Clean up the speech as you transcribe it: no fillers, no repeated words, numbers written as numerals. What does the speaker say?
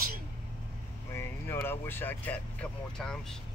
Man, you know what I wish I tapped a couple more times?